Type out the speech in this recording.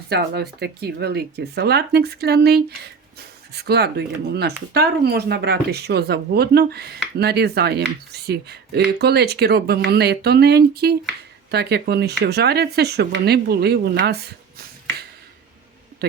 Взяла ось такий великий салатник скляний. Складуємо в нашу тару, можна брати що завгодно. Нарізаємо всі. Колечки робимо не тоненькі, так як вони ще вжаряться, щоб вони були у нас.